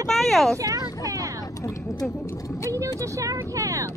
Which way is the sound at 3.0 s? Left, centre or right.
Right.